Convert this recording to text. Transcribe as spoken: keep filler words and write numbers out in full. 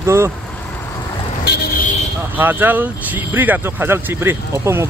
Go hajal chibri gato hajal chibri Oppo.